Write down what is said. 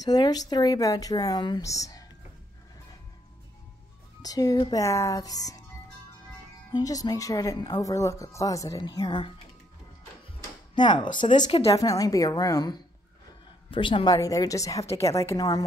So there's 3 bedrooms, 2 baths. Let me just make sure I didn't overlook a closet in here. No, so this could definitely be a room for somebody. They would just have to get like a normal.